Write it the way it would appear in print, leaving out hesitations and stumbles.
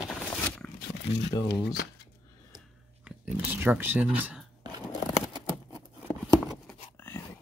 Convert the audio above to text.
Don't need those. Got the instructions.